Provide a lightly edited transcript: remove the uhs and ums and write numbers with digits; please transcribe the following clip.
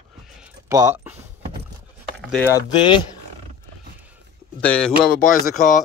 But they are there. Whoever buys the car,